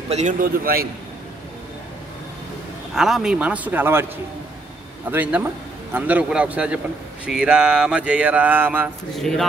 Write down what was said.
15 రోజులు రాయండి. అలా మీ మనస్సుకు అలవాటు చేయండి. అర్థమైందమ్మా? అందరూ కూడా ఒకసారి చెప్పండి, శ్రీరామ జయ రామ.